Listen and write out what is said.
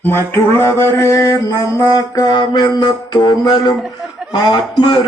മറ്റുള്ളവരെ നന്നാക്കാമെന്ന തോന്നലും ആത്മ.